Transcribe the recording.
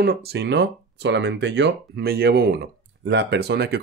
Uno. Si no, solamente yo me llevo uno. La persona que